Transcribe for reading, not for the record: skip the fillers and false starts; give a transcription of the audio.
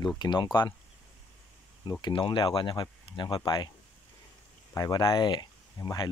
ลูกกินนมก่อน ลูกกินนมแล้วก่อน ยังค่อยไป ไปบ่ได้ ยังบ่ให้